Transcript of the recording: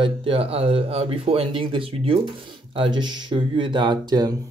But before ending this video, I'll just show you that.